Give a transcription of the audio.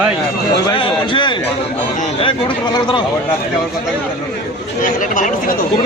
ওই ভাই।